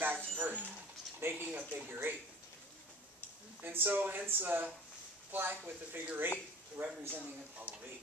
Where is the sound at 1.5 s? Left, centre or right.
Right.